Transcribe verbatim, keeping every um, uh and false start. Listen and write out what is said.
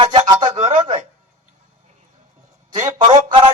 आता गरज आहे. ते परोपकाराची.